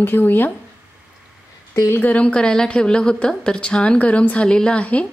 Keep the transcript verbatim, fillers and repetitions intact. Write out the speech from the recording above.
घेऊया. तेल गरम करायला ठेवलं होतं तर छान गरम झालेलं आहे.